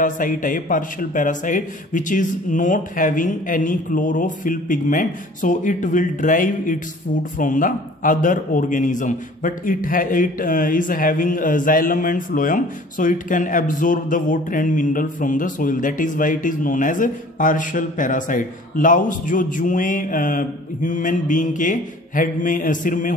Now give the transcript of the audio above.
Parasite है, partial parasite which is not having any chlorophyll pigment, so it will derive its food from the other organism, but it is having xylem and phloem, so it can absorb the water and mineral from the soil. That is why it is known as a partial parasite. Louse जो जुएं human being के head में, सिर में।